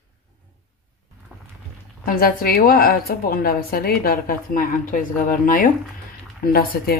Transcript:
ከምዛ ትርእይዋ ጽቡቕ እንዳበሰለ እዩ። ዳርጋ እቲ ማይ ዓንቶይ ዝገበርናዮ እንዳሰተየ።